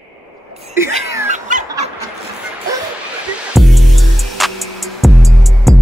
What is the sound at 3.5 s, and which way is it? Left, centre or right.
Music, centre.